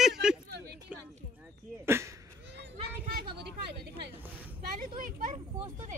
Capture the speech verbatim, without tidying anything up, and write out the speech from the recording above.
वो दिखाएगा, वो दिखाएगा, पहले तू एक बार पोज तो दे।